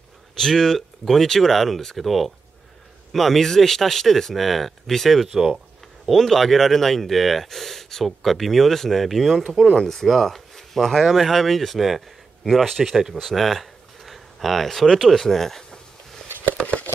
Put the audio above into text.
15日ぐらいあるんですけど、まあ水で浸してですね、微生物を、温度上げられないんで、そっか、微妙ですね。微妙なところなんですが、まあ早め早めにですね、濡らしていきたいと思いますね。はい。それとですね、